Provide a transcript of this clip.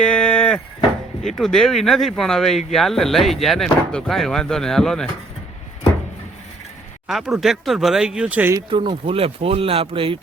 ઈટું દેવી નથી, પણ હવે ઈ કે હાલ ને લઈ જાય ને. મેં તો કાંઈ વાંધો નહીં, હાલો ને. આપણું ટ્રેક્ટર ભરાઈ ગયું છે ઈટુનું ફૂલે ફૂલ ને આપણે.